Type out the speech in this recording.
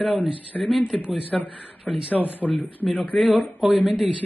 Necesariamente puede ser realizado por el mero acreedor. Obviamente que si